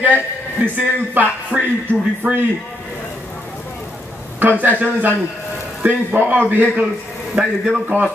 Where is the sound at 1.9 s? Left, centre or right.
Left.